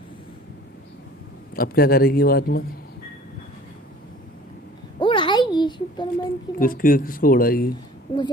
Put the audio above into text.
अब क्या करेगी वो आत्मा? उड़ाएगी सुपरमैन की। किसको उड़ाएगी? मुझे।